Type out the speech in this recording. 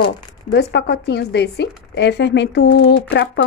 Ó, dois pacotinhos desse. É fermento pra pão.